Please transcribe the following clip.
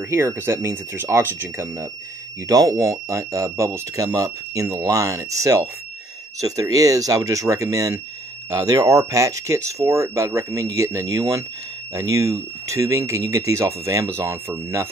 Here, because that means that there's oxygen coming up. You don't want bubbles to come up in the line itself. So if there is, I would just recommend, there are patch kits for it, but I'd recommend you getting a new one, a new tubing. And you can get these off of Amazon for nothing.